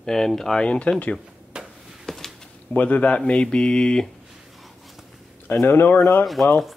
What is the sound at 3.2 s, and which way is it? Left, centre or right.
Mantra, centre.